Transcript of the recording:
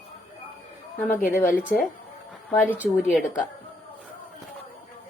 നമുക്കിത് വലിച്ചൂരിയെടുക്കാം.